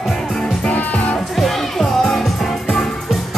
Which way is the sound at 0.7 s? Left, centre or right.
Left.